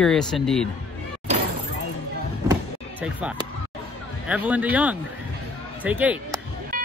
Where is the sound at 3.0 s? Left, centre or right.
Centre.